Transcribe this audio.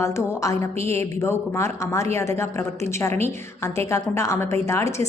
తో ఆయన పిఏ బిభవ్ కుమార్ అమర్యాదగా ప్రవర్తించారని, అంతేకాకుండా ఆమెపై దాడి చేసిన.